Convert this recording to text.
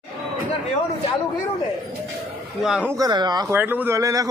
બેવાનું ચાલુ કર્યું ને. તું આ શું કરે? આખું એટલું બધું હલે નાખો.